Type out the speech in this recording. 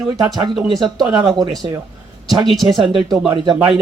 다 자기 동네에서 떠나라고 그랬어요. 자기 재산들도 말이죠.